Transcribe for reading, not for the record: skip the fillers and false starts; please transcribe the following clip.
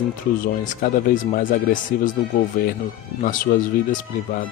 Intrusões cada vez mais agressivas do governo nas suas vidas privadas.